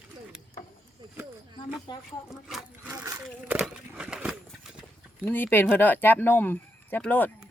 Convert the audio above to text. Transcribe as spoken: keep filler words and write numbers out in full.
มามาจับของมาจับ นี่เป็นเพอเดาะจับนม จับโลด